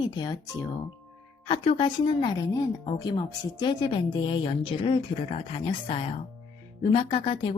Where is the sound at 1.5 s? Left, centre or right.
Centre.